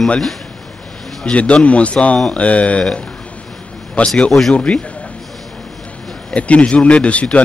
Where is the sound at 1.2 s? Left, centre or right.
Centre.